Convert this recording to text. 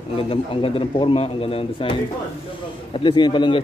Ang ganda ng forma, ang ganda ng design. At least ngayon pa lang guys.